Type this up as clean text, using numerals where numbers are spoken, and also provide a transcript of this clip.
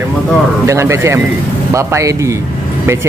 Motor dengan BCM. Bapak Edi. BCM.